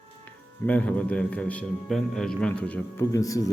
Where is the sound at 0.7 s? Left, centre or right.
Centre.